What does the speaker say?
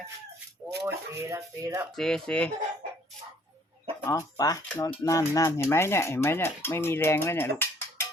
โอ้ยเซแล้วเซแล้วเซเซ เอาไปนอนนั่นนั่นเห็นไหมเนี่ยเห็นไหมเนี่ยไม่มีแรงแล้วเนี่ยลูก